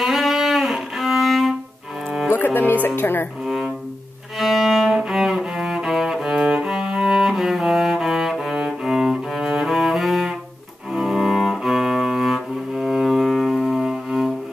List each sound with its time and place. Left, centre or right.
0.0 s music: centre
2.3 s speech: left
4.4 s cello: centre
13.3 s music: centre